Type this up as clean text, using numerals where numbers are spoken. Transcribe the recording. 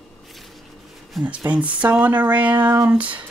And it's been sewn around.